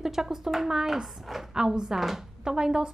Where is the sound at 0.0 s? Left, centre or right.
Centre.